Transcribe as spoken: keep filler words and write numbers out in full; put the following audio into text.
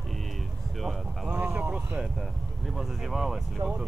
И все, там. Ну, еще просто это, либо зазевалась, либо кто.